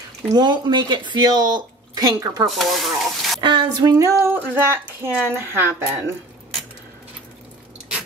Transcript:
Won't make it feel pink or purple overall. As we know, that can happen.